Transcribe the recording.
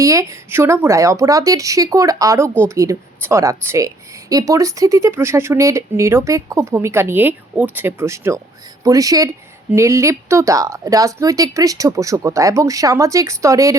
নিয়ে সোনামুড়ায় অপরাধের শিকড় আরও গভীর ছড়াচ্ছে। এ পরিস্থিতিতে প্রশাসনের নিরপেক্ষ ভূমিকা নিয়ে উঠছে প্রশ্ন। পুলিশের নির্লিপ্ততা, রাজনৈতিক পৃষ্ঠপোষকতা এবং সামাজিক স্তরের